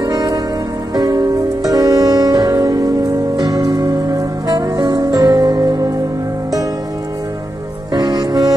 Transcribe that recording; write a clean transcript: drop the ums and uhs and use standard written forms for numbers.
(no speech)